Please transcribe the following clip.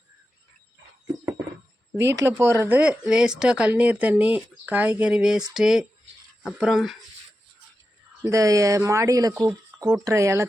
வீட்டில் போடுறது வேஸ்ட்டாக கழுநீர் தண்ணி, காய்கறி வேஸ்ட்டு, அப்புறம் இந்த மாடியில் கூட்டுற இல.